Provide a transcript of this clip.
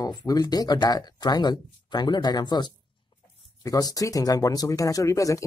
We will take a triangular diagram first, because three things are important, so we can actually represent.